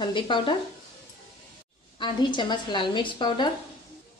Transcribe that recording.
हल्दी पाउडर, आधी चम्मच लाल मिर्च पाउडर।